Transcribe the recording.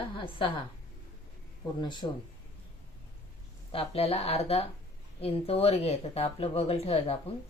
हा 6 पूर्ण शिवून. तर आपल्याला अर्धा इंच वर घ्यायचं, तर आपलं बगल ठेवायचं आपण.